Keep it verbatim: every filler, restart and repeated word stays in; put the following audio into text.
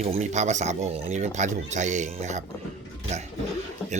ผมมีพระมาสามองค์อันนี้เป็นพระที่ผมใช้เองนะครับ นะ เดี๋ยว